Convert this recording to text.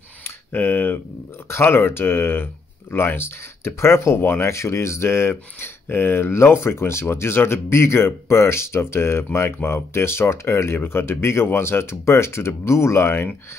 colored lines. The purple one actually is the low frequency one. These are the bigger bursts of the magma. They start earlier because the bigger ones have to burst to the blue line.